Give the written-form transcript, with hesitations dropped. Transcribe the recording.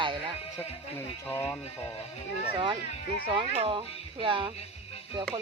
แล้ว สักหนึ่งช้อนพอ หนึ่งช้อนหนึ่งช้อนพอเผื่อคน